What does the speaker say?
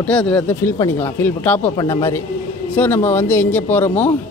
அதில் வந்து ஃபில் பண்ணிக்கலாம், டாப் அப் பண்ண மாதிரி. ஸோ நம்ம வந்து எங்கே போகிறோமோ.